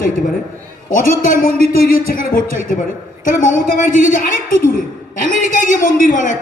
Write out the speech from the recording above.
চাইতে পারে, অযোধ্যায় মন্দির তৈরি হচ্ছে এখানে ভোট চাইতে পারে। তাহলে মমতা ব্যানার্জি যদি আরেকটু দূরে আমেরিকায় গিয়ে মন্দির বানায়।